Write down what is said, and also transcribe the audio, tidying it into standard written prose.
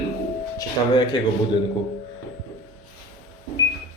Ciekawe jakiego budynku.